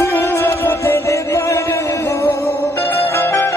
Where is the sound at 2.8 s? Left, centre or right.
Left.